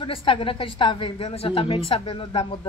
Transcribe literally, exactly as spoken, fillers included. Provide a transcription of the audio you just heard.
No Instagram que a gente tava vendendo, já tá meio que sabendo da mudança.